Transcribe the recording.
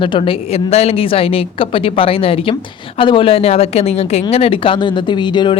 വന്നിട്ടുണ്ട്. എന്തായാലും ഗൈസ് അതിനെയൊക്കെ പറ്റി പറയുന്നതായിരിക്കും. അതുപോലെ തന്നെ അതൊക്കെ നിങ്ങൾക്ക് എങ്ങനെ എടുക്കാമെന്ന് ഇന്നത്തെ വീഡിയോയിലൂടെ.